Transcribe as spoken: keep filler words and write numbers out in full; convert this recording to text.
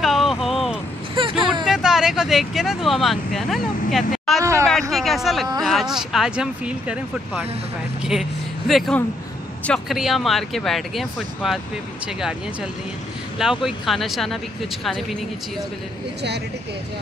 ओहो, टूटते तारे को देख के ना दुआ मांगते हैं ना लोग, कहते हैं। हाथ पे बैठ के कैसा लगता है? आज आज हम फील करें फुटपाथ पे बैठ के। देखो हम चौकरियाँ मार के बैठ गए हैं फुटपाथ पे, पीछे गाड़ियाँ चल रही हैं। लाओ कोई खाना शाना भी, कुछ खाने पीने की चीज़ भी ले लें। चैरिटी।